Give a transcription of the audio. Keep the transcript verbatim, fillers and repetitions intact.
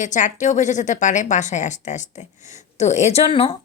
চারটেও বেজে যেতে পারে বাসায় আসতে আসতে। তো এজন্য।